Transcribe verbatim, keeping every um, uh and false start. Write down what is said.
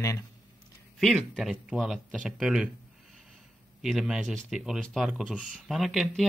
Niin filterit tuolla, että se pöly ilmeisesti olisi tarkoitus. Mä en oikein tiedä.